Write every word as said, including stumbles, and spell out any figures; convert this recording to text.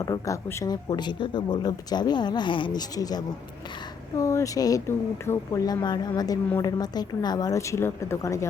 অটোর কাকুর সঙ্গে পরিচিত, তো বললো যাবি? আমি বললাম হ্যাঁ নিশ্চয়ই যাবো। তো সেহেতু উঠেও পড়লাম। আর আমাদের মোড়ের মাথায় একটু নামারও ছিল, একটা দোকানে যাওয়া।